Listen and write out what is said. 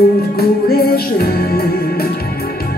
Гурезь.